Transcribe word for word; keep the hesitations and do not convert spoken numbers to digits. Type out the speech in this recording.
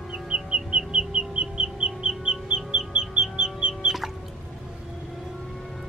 (no speech)